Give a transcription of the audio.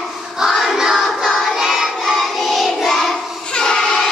Annak a levelébe.